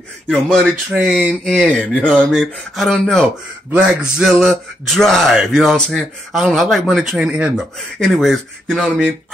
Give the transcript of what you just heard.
You know, Money Train In, you know what I mean? I don't know. Blackzilla Drive, you know what I'm saying? I don't know. I like Money Train In, though. Anyways, you know what I mean?